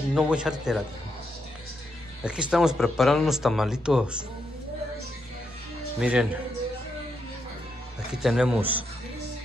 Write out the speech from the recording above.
No voy a echarte. Aquí estamos preparando unos tamalitos. Miren, aquí tenemos.